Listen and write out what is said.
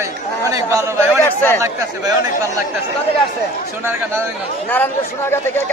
অনেক ভালো ভাই, অনেক ভালো লাগতেছে ভাই, অনেক ভালো লাগতেছে। কোথা থেকে আসছেন? সোনারগাঁ, নারায়ণগঞ্জ। নারায়ণগঞ্জ সোনারগাঁ থেকে।